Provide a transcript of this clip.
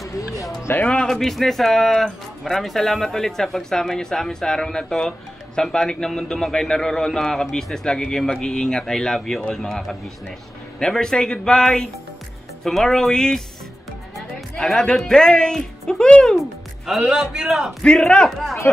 So yun, mga ka-business, maraming salamat ulit sa pagsama nyo sa amin sa araw na to. Sa panig ng mundo man kayo naroroon, mga ka-business, lagi kayong mag-iingat. I love you all, mga ka-business. Never say goodbye. Tomorrow is another day. Another day! Woohoo! Ala, pira! Bira!